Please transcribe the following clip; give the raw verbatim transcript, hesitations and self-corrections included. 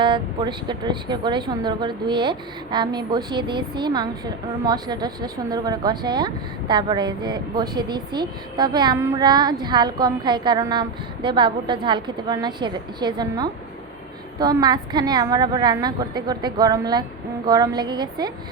পরিষ্কার টরিষ্কার করে সুন্দর করে ধুয়ে আমি বসিয়ে দিয়েছি। মাংস মশলা টশলা সুন্দর করে কষাইয়া তারপরে যে বসিয়ে দিয়েছি। তবে আমরা ঝাল কম খাই, কারণ আমাদের বাবুটা ঝাল খেতে পারে না সেজন্য। তো মাঝখানে আমার আবার রান্না করতে করতে গরম লাগ গরম লেগে গেছে।